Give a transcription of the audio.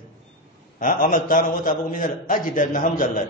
Ha, an ga tana wota bogu minal ajdal na hamza la.